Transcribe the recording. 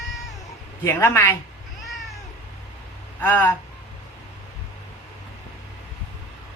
เถียงทำไม เออ